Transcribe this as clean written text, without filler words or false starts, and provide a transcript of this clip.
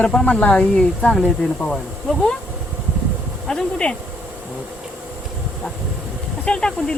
तर पण म्हणला हे चांगले येते ना पवायला. बघू अजून कुठे? कशाला टाकून दिली?